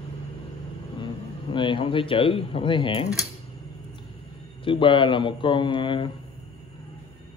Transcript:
Này không thấy chữ, không thấy hãng. Thứ ba là một con.